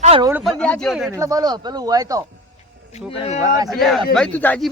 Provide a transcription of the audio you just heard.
આ રોડ પર જ્યાં એટલે બોલો પેલું હોય તો. છોકરાને ઉભા રાખી. ભાઈ, તું જાજી.